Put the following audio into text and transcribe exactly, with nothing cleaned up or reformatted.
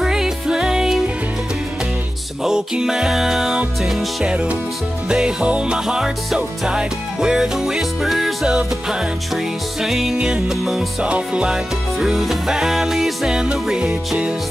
Flame. Smoky mountain shadows, they hold my heart so tight, where the whispers of the pine trees sing in the moon's soft light. Through the valleys and the ridges.